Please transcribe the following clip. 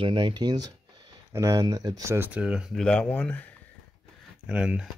Are 19s, and then it says to do that one, and then